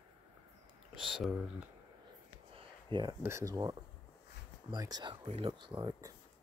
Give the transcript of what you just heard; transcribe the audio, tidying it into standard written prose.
So yeah, this is what Mike's Hackway looks like.